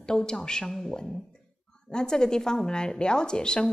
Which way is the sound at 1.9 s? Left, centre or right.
Centre.